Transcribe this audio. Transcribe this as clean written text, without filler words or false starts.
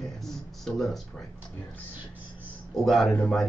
So let us pray. Yes. Oh God, in the mighty